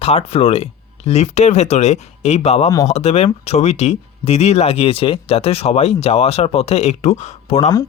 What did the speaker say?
Third ফ্লোরে। লিফটের ভেতরে এই বাবা মহাদেবের ছবিটি দিদি লাগিয়েছে, যাতে সবাই যাওয়া আসার পথে একটু প্রণাম।